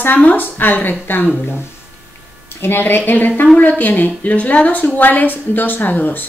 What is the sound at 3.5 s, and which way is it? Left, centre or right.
A woman's voice, left.